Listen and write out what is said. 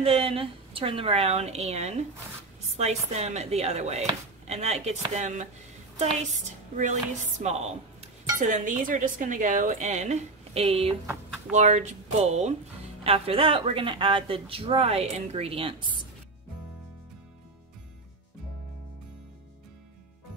And then turn them around and slice them the other way. And that gets them diced really small. So then these are just going to go in a large bowl. After that, we're going to add the dry ingredients.